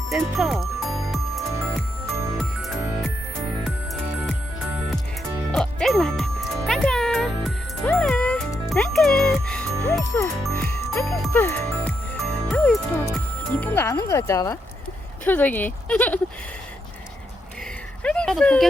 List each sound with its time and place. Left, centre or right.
0.1 s music: centre
5.5 s music: centre
9.8 s speech: centre
18.0 s a sound: centre